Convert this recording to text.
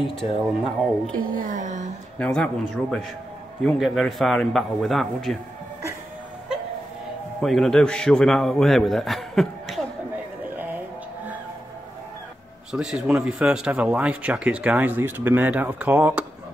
Detail and that old. Yeah. Now that one's rubbish. You won't get very far in battle with that, would you? What are you going to do? Shove him out of the way with it? Club him over the edge. So this is one of your first ever life jackets, guys. They used to be made out of cork.